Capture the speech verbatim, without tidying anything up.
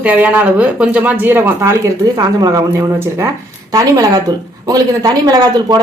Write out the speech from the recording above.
தேவையான அளவு கொஞ்சமாக ஜீரகம், தாளிக்கிறதுக்கு காஞ்ச மிளகா ஒன்று ஒன்று வச்சுருக்கேன். தனி மிளகாத்தூள். உங்களுக்கு இந்த தனி மிளகாத்தூள் போட.